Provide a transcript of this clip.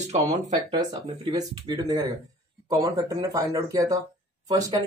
Common factors आपने previous video में देखा रहेगा, कॉमन फैक्टर ने फाइंड आउट किया था। फर्स्ट का।